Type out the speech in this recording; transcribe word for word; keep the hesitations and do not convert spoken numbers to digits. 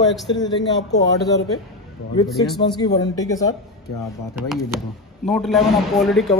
X three दे देंगे आपको आठ हज़ार रुपये with six months की वारंटी के साथ। क्या बात है भाई, ये देखो। नोट इलेवन आपको ऑलरेडी कवर।